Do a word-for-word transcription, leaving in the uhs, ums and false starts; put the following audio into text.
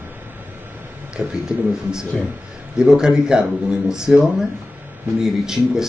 Capite come funziona? Sì. Devo caricarlo di un'emozione, unire i cinque